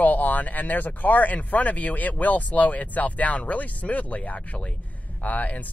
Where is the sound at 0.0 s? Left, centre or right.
Left.